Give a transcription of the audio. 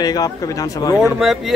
रहेगा आपका विधानसभा road map ये।